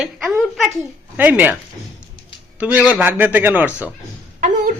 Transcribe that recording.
আমি উট পাখি। এই মিয়া, তুমি এবার ভাগ নিতে কেন আসছো? আমি উট।